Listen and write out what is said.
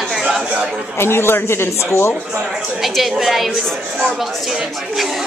And you learned it in school? I did, but I was a horrible student.